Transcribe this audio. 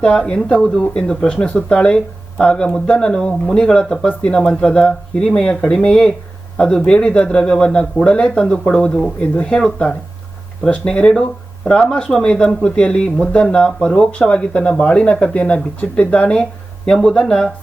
ಎಂತಹುದು ಎಂದು ಪ್ರಶ್ನಿಸುತ್ತಾಳೆ. ಆಗ ಮುದ್ದಣ್ಣನು ಮುನಿಗಳ ತಪಸ್ಸಿನ ಮಂತ್ರದ ಹಿರಿಮೆಯ ಕಡಿಮೆಯೇ, ಅದು ಬೇಡಿದ ದ್ರವ್ಯವನ್ನು ಕೂಡಲೇ ತಂದುಕೊಡುವುದು ಎಂದು ಹೇಳುತ್ತಾನೆ. ಪ್ರಶ್ನೆ 2, ರಾಮಾಶ್ವಮೇಧಂ ಕೃತಿಯಲ್ಲಿ ಮುದ್ದಣ್ಣ ಪರೋಕ್ಷವಾಗಿ ತನ್ನ ಬಾಳಿನ ಕಥೆಯನ್ನು ಬಿಚ್ಚಿಟ್ಟಿದ್ದಾನೆ ಎಂಬುದನ್ನು.